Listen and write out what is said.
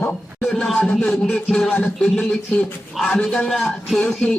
ఉన్న వాళ్ళకి ఇల్లు ఇచ్చి, వాళ్ళకి బిల్లులు ఇచ్చి, ఆ విధంగా చేసి.